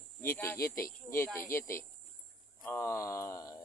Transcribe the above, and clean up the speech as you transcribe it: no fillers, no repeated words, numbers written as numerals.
Yeti, Yeti, Yeti, Yeti.